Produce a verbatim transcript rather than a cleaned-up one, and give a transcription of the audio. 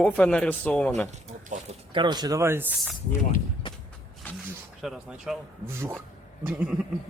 Кофе нарисоване. Вот так вот. Короче, давай снимай. Ще раз начало. Вжух.